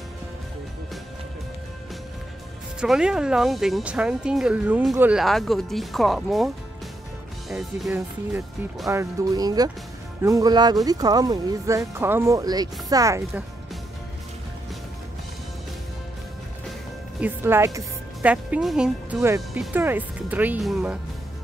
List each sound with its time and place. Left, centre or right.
2.8 s speech: centre
17.2 s a woman's voice: centre